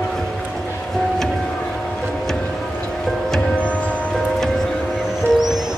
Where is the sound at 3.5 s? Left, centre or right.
Centre.